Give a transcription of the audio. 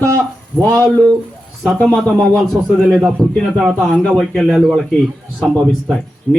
వాళ్ళు సతమతం అవ్వాల్సి వస్తుంది, లేదా పుట్టిన తర్వాత అంగవైకల్యాలు వాళ్ళకి సంభవిస్తాయి.